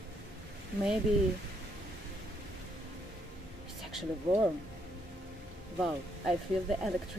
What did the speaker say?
Maybe it's actually warm. Wow, I feel the electricity.